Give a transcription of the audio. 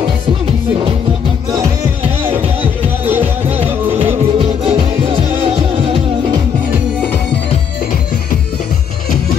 तुमसे।